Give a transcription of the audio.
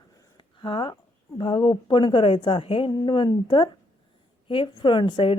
हा भाग ओपन करायचा आहे. नंतर हे फ्रंट साईड.